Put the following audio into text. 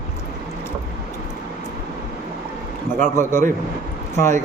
കടലക്കറിയും കായ്.